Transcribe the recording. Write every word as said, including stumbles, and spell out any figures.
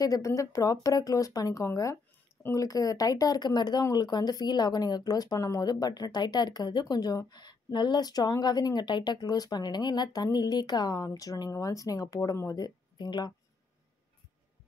இதை வந்து ப்ராப்பராக க்ளோஸ் பண்ணிக்கோங்க. உங்களுக்கு டைட்டாக இருக்க மாதிரி தான் உங்களுக்கு வந்து ஃபீல் ஆகும் நீங்கள் க்ளோஸ் பண்ணும் போது. பட் டைட்டாக இருக்காது, கொஞ்சம் நல்லா ஸ்ட்ராங்காகவே நீங்கள் டைட்டாக க்ளோஸ் பண்ணிவிடுங்க. இல்லைனா தண்ணி லீக் ஆக ஆரம்பிச்சிடும் நீங்கள் ஒன்ஸ் நீங்கள் போடும் போது, ஓகேங்களா?